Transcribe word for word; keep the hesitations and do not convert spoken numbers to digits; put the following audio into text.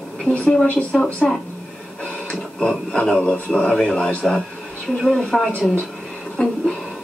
Can you see why she's so upset? Well, I know, love. I realise that. She was really frightened. And